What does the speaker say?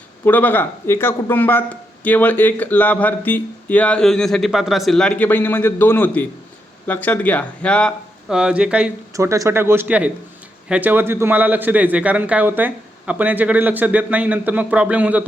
पुढं बघा, एका कुटुंबात केवळ एक लाभार्थी या योजनेसाठी पात्र असेल. लाडकी बहिणी म्हणजे दोन होते, लक्षात घ्या. ह्या जे काही छोट्या छोट्या गोष्टी आहेत ह्याच्यावरती तुम्हाला लक्ष द्यायचं आहे, कारण काय होतं आहे, आपण याच्याकडे लक्ष देत नाही, नंतर मग प्रॉब्लेम होऊन जातो.